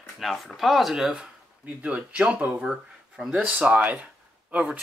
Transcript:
Now for the positive, we need to do a jump over from this side over to